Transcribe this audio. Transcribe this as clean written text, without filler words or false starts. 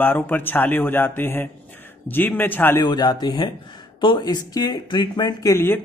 दीवारों पर छाले हो जाते हैं, जीभ में छाले हो जाते हैं, तो इसके ट्रीटमेंट के लिए।